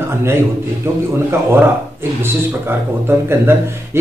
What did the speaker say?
अनुयायी होते हैं, क्योंकि उनका ऑरा एक विशेष प्रकार का होता है, उनके अंदर।